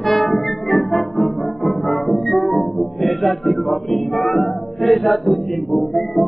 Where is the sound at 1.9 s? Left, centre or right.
Centre.